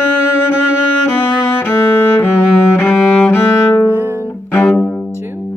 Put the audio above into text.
And 2.